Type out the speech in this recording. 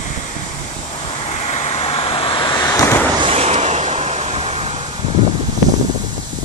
(no speech)